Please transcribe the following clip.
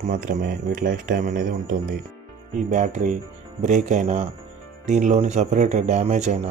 మాత్రమే వీటి life time అనేది ఉంటుంది. ఈ బ్యాటరీ బ్రేక్ అయినా, దీనిలోని సపరేటర్ డ్యామేజ్ అయినా.